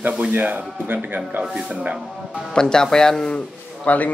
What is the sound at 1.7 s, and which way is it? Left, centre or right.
Speech, right.